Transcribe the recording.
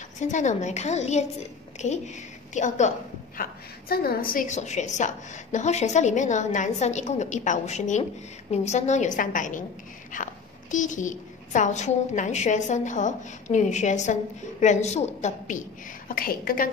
现在呢，我们来看例子，OK，第二个，好，这呢是一所学校，然后学校里面呢，男生一共有150名，女生呢有300名。好，第一题，找出男学生和女学生人数的比。OK，跟刚。